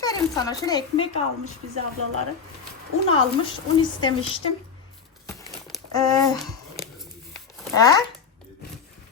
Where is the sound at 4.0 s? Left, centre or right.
Centre.